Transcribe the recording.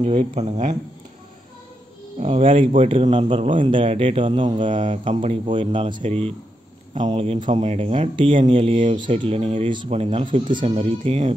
கொஞ்சம் வெயிட் பண்ணுங்கள். வேலைக்கு போயிட்டுருக்க நண்பர்களும் இந்த டேட்டை வந்து உங்கள் கம்பெனிக்கு போயிருந்தாலும் சரி அவங்களுக்கு இன்ஃபார்ம் பண்ணிவிடுங்க. TNLEA வெப்சைட்டில் நீங்கள் ரிஜிஸ்டர் பண்ணியிருந்தாலும் 5th செம் வரைக்கும்.